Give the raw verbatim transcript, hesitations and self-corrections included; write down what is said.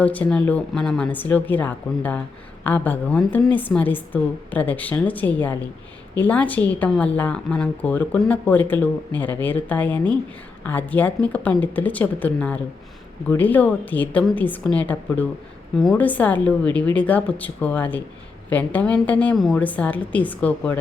ఆలోచనలు మన మనసులోకి రాకుండా ఆ భగవంతుణ్ణి స్మరిస్తూ ప్రదక్షిణలు చేయాలి. ఇలా చేయటం వల్ల మనం కోరుకున్న కోరికలు నెరవేరుతాయని ఆధ్యాత్మిక పండితులు చెబుతున్నారు. గుడిలో తీర్థం తీసుకునేటప్పుడు మూడుసార్లు విడివిడిగా పుచ్చుకోవాలి. వెంట వెంటనే మూడుసార్లు తీసుకోకూడదు.